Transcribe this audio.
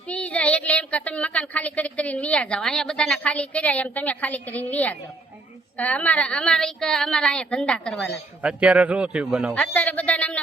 પી જાય એટલે એમ કે તમે મકાન ખાલી કરી કરીને વિયા જાઓ. અહીંયા બધાના ખાલી કર્યા એમ તમે ખાલી કરીને વિયા જાઓ. કે અમારા અહીંયા ધંધા કરવાના છે. અત્યારે શું થયું બનાવ? અત્યારે બધાને અમને.